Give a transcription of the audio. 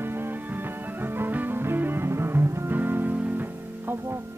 I walk.